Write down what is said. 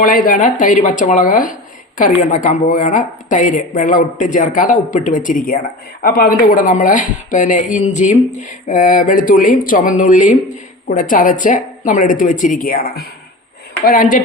ഇതാണ് തൈര് പച്ചമുളക് കറി ഉണ്ടാക്കാൻ പോവുകയാണ്. തൈര് വെള്ളം ഒട്ടും ചേർക്കാതെ ഉപ്പിട്ട് വെച്ചിരിക്കുകയാണ്. അപ്പോൾ അതിന്റെ കൂടെ നമ്മൾ പിന്നെ ഇഞ്ചിയും വെളുത്തുള്ളിയും ചുമന്നുള്ളിയും കൂടെ ചതച്ച് നമ്മളെടുത്ത് വെച്ചിരിക്കുകയാണ്. ഒരു 5-8